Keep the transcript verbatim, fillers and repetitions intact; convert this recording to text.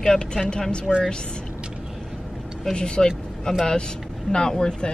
Up ten times worse. It was just like a mess. Not worth it.